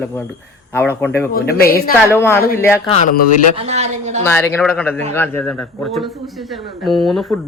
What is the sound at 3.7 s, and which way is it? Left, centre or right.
Speech, centre.